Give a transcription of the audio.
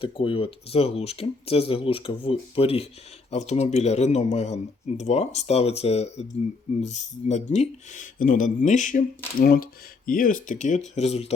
Такої от заглушки. Це заглушка в поріг автомобіля Renault Megane 2. Ставиться на дні, ну, на днище. От. Є ось такий от результат.